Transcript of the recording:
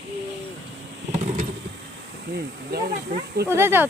उधर जाओ।